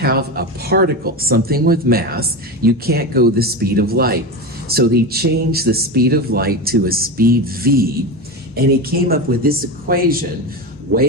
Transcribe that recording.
Have a particle, something with mass, you can't go the speed of light. So he changed the speed of light to a speed v, and he came up with this equation, way.